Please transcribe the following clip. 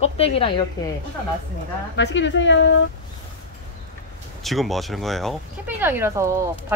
껍데기랑 이렇게 해서 나왔습니다. 맛있게 드세요. 지금 뭐 하시는 거예요? 캠핑장이라서.